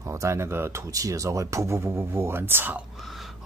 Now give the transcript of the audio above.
在那个吐气的时候会噗噗噗噗噗很吵。